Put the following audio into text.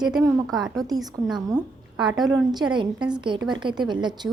అయితే మేము ఒక ఆటో తీసుకున్నాము. ఆటోలో నుంచి అలా ఎంట్రన్స్ గేట్ వరకు అయితే వెళ్ళొచ్చు.